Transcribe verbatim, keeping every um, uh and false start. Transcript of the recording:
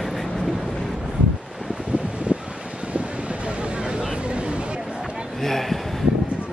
Yeah.